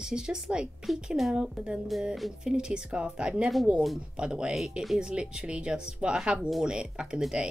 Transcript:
She's just like peeking out. And then the infinity scarf that I've never worn, by the way. It is literally just, well, I have worn it back in the day.